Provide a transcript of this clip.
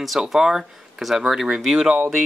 So far, because I've already reviewed all these.